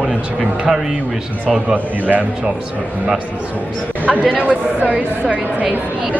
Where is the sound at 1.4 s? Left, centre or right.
Right.